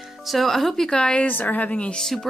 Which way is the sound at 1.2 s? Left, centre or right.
Left.